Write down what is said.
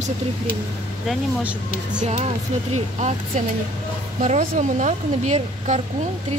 73 гривны. Да не может быть. Да, смотри, акция на них. Морозиво Монако, набір Каркун.